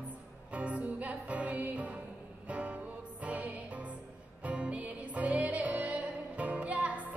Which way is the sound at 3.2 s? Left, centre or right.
Right.